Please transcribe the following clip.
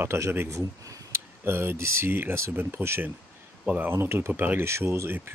Partager avec vous d'ici la semaine prochaine. Voilà, on est en train de préparer les choses et puis.